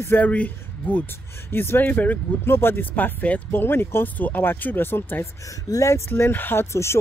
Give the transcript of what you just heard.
Very good. It's very, very good. Nobody's perfect, but when it comes to our children, sometimes let's learn how to show.